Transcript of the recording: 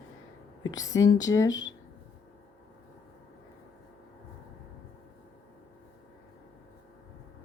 3 zincir.